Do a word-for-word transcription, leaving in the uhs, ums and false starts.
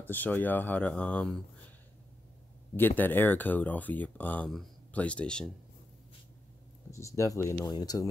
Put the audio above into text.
To show y'all how to um get that error code off of your um PlayStation. It's definitely annoying. It took me.